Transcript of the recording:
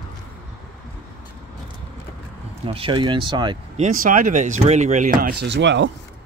And I'll show you inside. The inside of it is really, really nice as well.